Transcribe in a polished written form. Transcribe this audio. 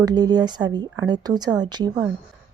जोडलेली असावी आणि तुझं जीवन.